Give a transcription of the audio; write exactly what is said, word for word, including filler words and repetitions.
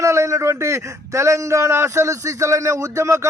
అయినటువంటి తెలంగాణ అసలు సీసలైన ఉద్యమకారులు.